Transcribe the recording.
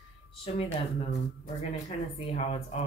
Show me that moon. We're going to kind of see how it's all.